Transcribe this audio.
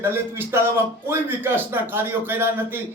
દલિત વિસ્તારોમાં કોઈ વિકાસના કાર્યો કર્યા નથી.